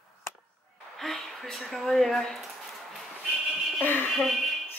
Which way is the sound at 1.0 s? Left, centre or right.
Centre.